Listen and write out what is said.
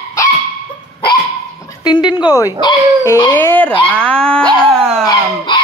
Tintin কই? এ রাম।